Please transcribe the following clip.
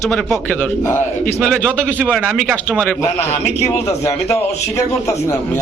কাস্টমারের পক্ষে ধর। হ্যাঁ। ইসমাইল ভাই যত কিছু বলেন, আমি কাস্টমারের না না, আমি কি বলতাছি, আমি তো অস্বীকার করতেছি না।